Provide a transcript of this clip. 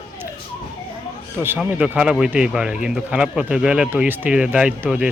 তো স্বামী তো খারাপ হইতেই পারে, কিন্তু খারাপ পথে গেলে তো স্ত্রীর দায়িত্ব যে